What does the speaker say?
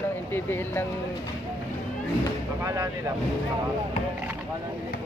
Ng MPBL ng Akala nila pumunta ka. Akala nila.